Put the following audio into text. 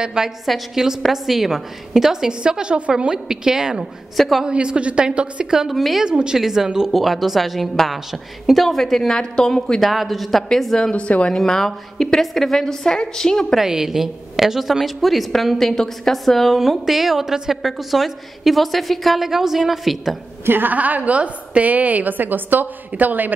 Vai de 7 quilos para cima. Então, assim, se seu cachorro for muito pequeno, você corre o risco de estar intoxicando, mesmo utilizando a dosagem baixa. Então, o veterinário toma o cuidado de estar pesando o seu animal e prescrevendo certinho para ele. É justamente por isso, para não ter intoxicação, não ter outras repercussões e você ficar legalzinho na fita. Ah, gostei! Você gostou? Então lembra